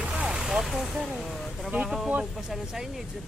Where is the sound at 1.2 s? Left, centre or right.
Centre.